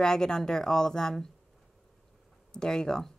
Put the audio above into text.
Drag it under all of them. There you go.